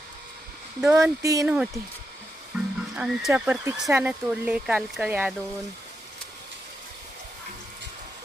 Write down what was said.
दोन तीन होते. आमच्या प्रतीक्षानं तोडले काल कळ्या दोन.